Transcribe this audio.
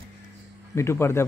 मिठू पर्दा।